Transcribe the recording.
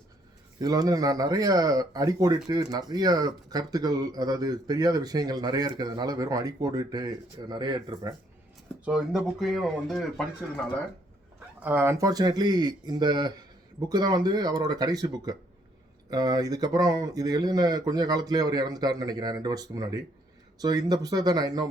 இதில் வந்து நான் நிறைய அடிக்கோடிட்டு நிறைய கருத்துக்கள், அதாவது தெரியாத விஷயங்கள் நிறைய இருக்கிறதுனால வெறும் அடிக்கோடிட்டு நிறைய இட்டிருப்பேன். ஸோ இந்த புக்கையும் வந்து படித்ததுனால அன்ஃபார்ச்சுனேட்லி இந்த புக்கு தான் வந்து அவரோட கடைசி புக்கு. இதுக்கப்புறம் இது எழுதின கொஞ்ச காலத்திலே அவர் இறந்துட்டாருன்னு நினைக்கிறேன், 2 வருஷத்துக்கு முன்னாடி. ஸோ இந்த புத்தகத்தை நான் இன்னும்